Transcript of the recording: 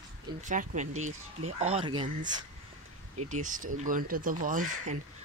In fact, when they used to play organs, it used to go into the walls and